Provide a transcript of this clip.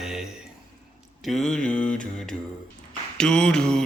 Do do do do do do.